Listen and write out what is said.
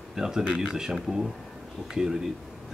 Then after they use the shampoo, okay already.